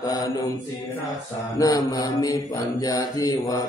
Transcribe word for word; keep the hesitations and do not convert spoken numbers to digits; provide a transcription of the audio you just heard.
ตานุง ศิรสา นามามิปัญญาทิวะ